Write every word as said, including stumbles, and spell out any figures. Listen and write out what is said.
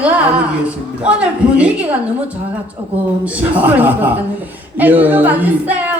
아버지였습니다. 오늘 분위기가 너무 좋아가 조금 실수를 해봤는데 예, 들어봐 주세요.